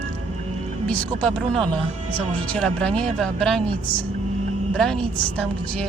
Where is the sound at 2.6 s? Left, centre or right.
Centre.